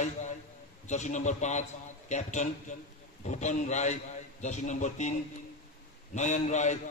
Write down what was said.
Jersey number 5 captain. Bhupan Rai, jersey number 3। Nayan Rai.